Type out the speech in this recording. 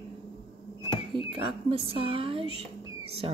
Peacock massage. Sorry.